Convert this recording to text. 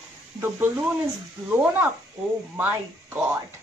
The balloon is blown up. Oh my god.